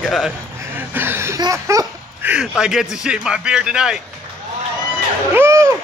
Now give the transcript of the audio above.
God. I get to shave my beard tonight. Woo!